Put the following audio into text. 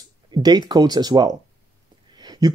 date codes as well. You